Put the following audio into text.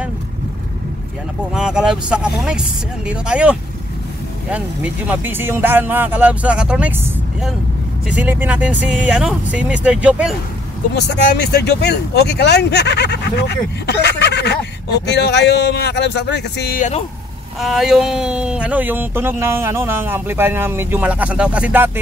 Yan na po mga kalab sa Katronics. Yan, dito tayo. Yan, medyo mabisi yung daan mga kalab sa Katronics. Yan, sisilipin natin si Mr. Jopel. Kumusta ka, Mr. Jopel? Okay ka lang? Okay. Okay daw kayo mga kalab sa Katronics kasi yung tunog ng amplifier na medyo malakas na daw kasi dati.